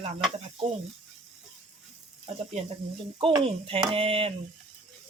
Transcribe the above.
หลำเราจะผัดกุ้ง เราจะเปลี่ยนจากหมูเป็นกุ้งแทน